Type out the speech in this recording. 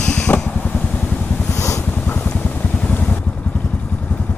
(no speech)